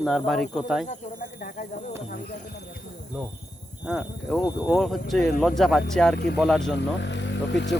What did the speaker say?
আপনার বাড়ি কোথায়? হ্যাঁ, ও হচ্ছে লজ্জা পাচ্ছে আর কি বলার জন্য, তো কিছু।